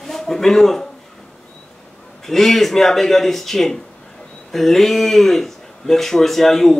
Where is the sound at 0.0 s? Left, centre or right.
Centre.